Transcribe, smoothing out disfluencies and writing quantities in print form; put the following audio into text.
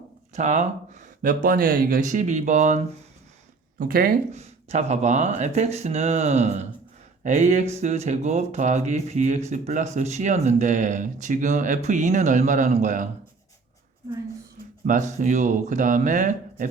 자, 몇 번이에요? 이게 12번. 오케이? 자, 봐봐. fx는 ax 제곱 더하기 bx 플러스 c였는데 지금 f2는 얼마라는 거야? 마이너스. 마이너스 6. 그 다음에.